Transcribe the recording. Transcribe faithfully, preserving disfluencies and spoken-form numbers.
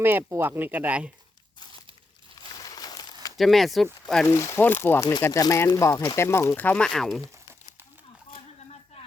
แม่ปวกนี่ก็ได้ เจ้าแม่สุดอันโพ้นปวกนี่ก็จะแม่นบอกให้แต่หม่องเข้ามาเอา